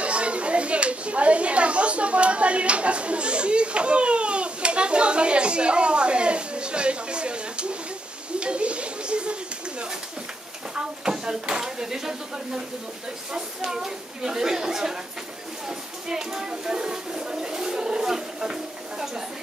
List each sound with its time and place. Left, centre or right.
0.0 s speech: right; by 15.0 s centre
16.1 s speech: centre